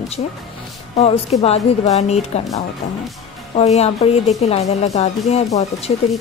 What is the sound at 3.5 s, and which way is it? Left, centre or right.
Speech, left.